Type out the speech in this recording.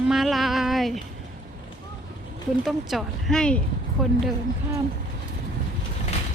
ม้าลาย คุณต้องจอดให้คนเดินข้าม